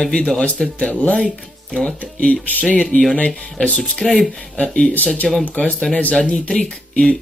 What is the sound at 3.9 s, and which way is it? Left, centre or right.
Speech, centre.